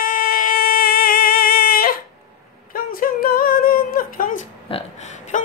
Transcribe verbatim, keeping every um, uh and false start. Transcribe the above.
평생 나는 평생 평.